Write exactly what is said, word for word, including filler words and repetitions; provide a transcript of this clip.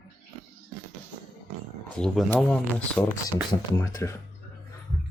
Глибина ванни сорок сім сантиметрів.